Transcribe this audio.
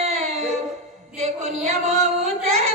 देखून या मोऊचे.